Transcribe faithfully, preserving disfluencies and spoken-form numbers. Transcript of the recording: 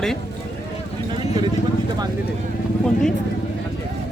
नवीन खरेदी पण तिथे बांधलेले. कोणती?